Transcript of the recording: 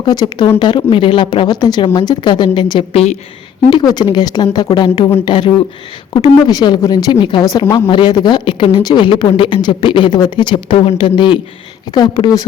చెప్తూ ఉంటారు. మీరు ఇలా ప్రవర్తించడం మంచిది కాదండి అని చెప్పి ఇంటికి వచ్చిన గెస్టులంతా కూడా అంటూ ఉంటారు. కుటుంబ విషయాల గురించి మీకు అవసరమా, మర్యాదగా ఇక్కడి నుంచి వెళ్ళిపోండి అని చెప్పి వేదవతి చెప్తూ ఉంటుంది. ఇక అప్పుడు.